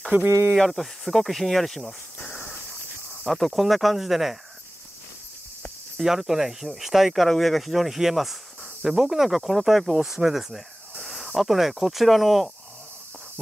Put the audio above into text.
首やるとすごくひんやりします。あとこんな感じでね、やるとね、額から上が非常に冷えます。で、僕なんかこのタイプおすすめですね。あとね、こちらの